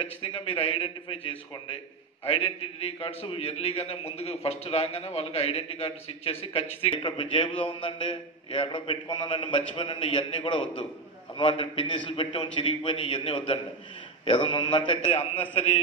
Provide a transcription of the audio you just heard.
ఖచ్చితంగా మీరు ఐడెంటిఫై చేసుకోండి. ఐడెంటిటీ కార్డ్స్ ఎర్లీగానే ముందుగా ఫస్ట్ రాగానే వాళ్ళకి ఐడెంటిటీ కార్డ్స్ ఇచ్చేసి ఖచ్చితంగా ఇక్కడ జేబులో ఉందండి, ఎక్కడ పెట్టుకున్నానండి, మర్చిపోయినండి, ఇవన్నీ కూడా వద్దు. అన్వాంటెడ్ పిన్నిసులు పెట్టాము చిరిగిపోయినాయి, ఇవన్నీ వద్దండి. ఏదైనా ఉందంటే అన్నెసరీ.